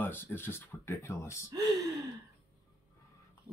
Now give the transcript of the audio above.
It's just ridiculous.